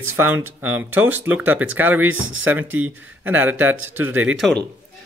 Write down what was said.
It's found toast, looked up its calories, 70, and added that to the daily total.